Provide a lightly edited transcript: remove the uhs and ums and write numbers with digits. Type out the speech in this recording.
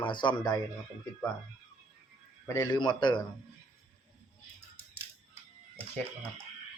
มาซ่อมไดนะครับผมคิดว่า ไม่ได้รื้อมอเตอร์นะ เช็คนะครับ